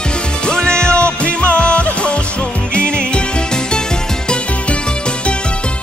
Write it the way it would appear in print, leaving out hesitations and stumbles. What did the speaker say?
ভুলে অভিমান হো সঙ্গিনী।